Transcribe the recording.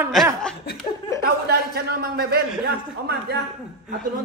Ya. Tahu dari channel Mang Beben ya, Omat ya. Hatur nuhun.